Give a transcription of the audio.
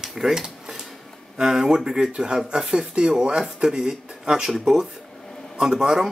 Great. It would be great to have F50 or F38, actually both, on the bottom.